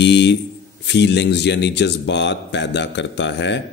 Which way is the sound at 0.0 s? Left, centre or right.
Left.